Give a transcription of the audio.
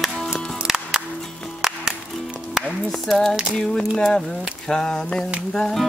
When you said you were never coming back.